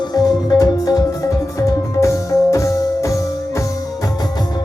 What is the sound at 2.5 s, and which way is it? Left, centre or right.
Music, left.